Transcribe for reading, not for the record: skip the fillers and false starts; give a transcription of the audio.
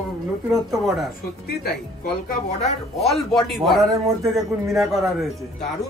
নতুনত্ব বর্ডার। সত্যি তাই, কলকা border, all body বর্ডারের মধ্যে দেখুন মিনা করা রয়েছে। দারুণ।